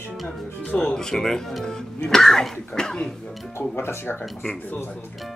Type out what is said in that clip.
そうですよね。身分持っていくから、こう私が買いますって。そうそう。